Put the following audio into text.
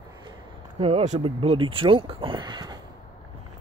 Oh, that's a big bloody trunk.